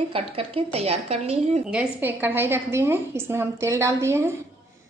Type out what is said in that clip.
Cut करके तैयार कर लिए हैं। गैस पे एक कढ़ाई रख दी है, इसमें हम तेल डाल दिए हैं।